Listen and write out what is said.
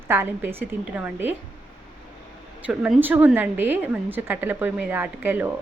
తాలింపు వేసి తింటున్నామండి. మంచిగా ఉందండి. మంచిగా కట్టెల పొయ్యి మీద అరటికాయలు.